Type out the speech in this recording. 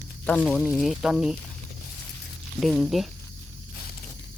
ต้นหนูนี้ต้นนี้ ดึงดิ